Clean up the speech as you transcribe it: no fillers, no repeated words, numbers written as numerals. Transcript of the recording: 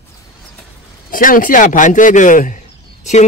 像下盘这个青。